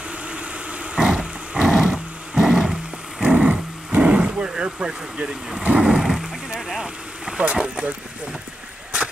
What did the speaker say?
This is where air pressure is getting you. I can air down. Pressure.